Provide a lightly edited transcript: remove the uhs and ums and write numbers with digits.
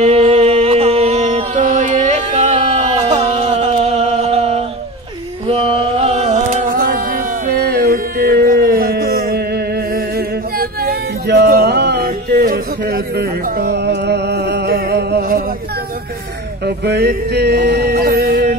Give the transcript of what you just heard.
तो ये आवाज पे उठे जाते थे बेटा, अब इतने।